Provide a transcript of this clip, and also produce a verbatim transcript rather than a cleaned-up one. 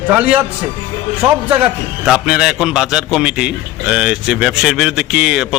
জালিয়াতছে সব জায়গাতে। তা আপনারা এখন বাজার কমিটি আহ, যে ব্যবসায়ীর বিরুদ্ধে কি?